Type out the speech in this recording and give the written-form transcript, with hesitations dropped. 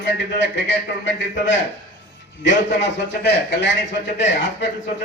ಇರ್ತದೆ, cricket tournament ಇರ್ತದೆ, ದೇವಸ್ಥಾನ ಸ್ವಚ್ಛತೆ, ಕಲ್ಯಾಣಿ ಸ್ವಚ್ಛತೆ, ಹಾಸ್ಪಿಟಲ್ ಸ್ವಚ್ಛತೆ.